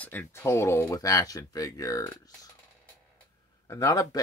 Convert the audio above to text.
In total with action figures. And not a